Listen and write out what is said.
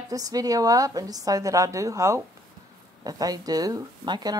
This video up and just say that I do hope that they do make an